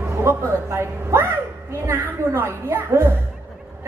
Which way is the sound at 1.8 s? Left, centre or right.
Right.